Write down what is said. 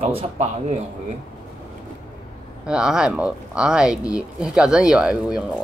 978都用佢。佢硬係唔好，硬係舊陣以為會用羅。